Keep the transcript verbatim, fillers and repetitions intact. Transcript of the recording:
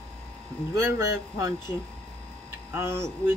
It's very, very crunchy, and with.